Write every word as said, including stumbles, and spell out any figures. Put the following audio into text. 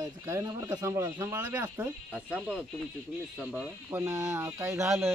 काय ना बरं का, सांभाळा सांभाळा बी असतं. हा, सांभाळा तुमची तुम्हीच सांभाळा. पण अं, काय झालं.